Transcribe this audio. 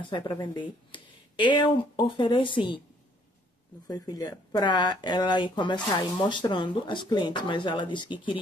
Sai para vender. Eu ofereci, não foi, filha? Pra ela ir começar a ir mostrando as clientes, mas ela disse que queria.